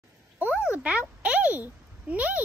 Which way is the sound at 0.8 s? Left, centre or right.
Centre.